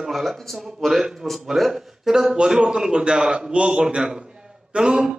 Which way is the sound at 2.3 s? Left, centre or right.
Centre.